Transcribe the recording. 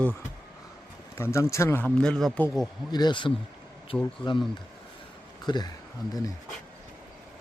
단장천을 한번 내려다 보고 이랬으면 좋을 것 같는데 그래 안 되네.